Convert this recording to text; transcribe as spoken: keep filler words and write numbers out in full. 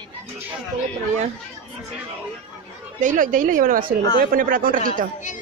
Lo pongo por allá. De ahí lo, de ahí lo llevo a la basura, lo voy a poner por acá un ratito.